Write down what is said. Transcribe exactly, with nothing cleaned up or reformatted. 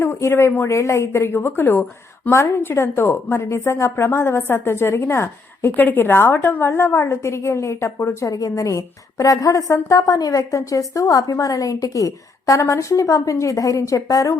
ఇరవై మూడేళ్ల ఇద్దరు యువకులు మరణించడంతో మరి నిజంగా ప్రమాదవశాత్తు జరిగిన ఇక్కడికి రావటం వల్ల వాళ్ళు తిరిగి వెళ్ళేటప్పుడు జరిగిందని ప్రగాఢ సంతాపాన్ని వ్యక్తం చేస్తూ అభిమానుల ఇంటికి తన మనుషుల్ని పంపించి ధైర్యం చెప్పారు.